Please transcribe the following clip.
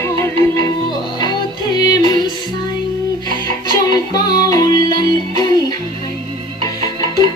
Lúa thêm xanh trong bao lần quân hành.